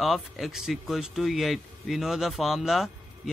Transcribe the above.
Of x equals to 8. We know the formula.